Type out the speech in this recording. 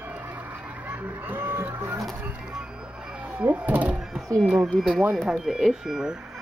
This one seems to be the one it has the issue with.